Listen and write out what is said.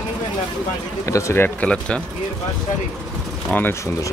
এটা হচ্ছে রেড কালারটা, অনেক সুন্দর।